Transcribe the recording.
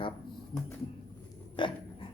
ครับ